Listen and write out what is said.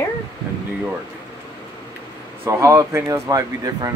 In New York. So jalapenos might be different.